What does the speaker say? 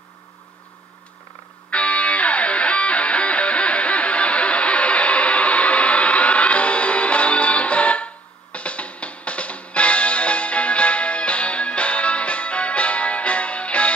(no speech)